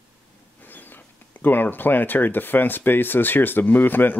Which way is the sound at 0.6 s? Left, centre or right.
Left.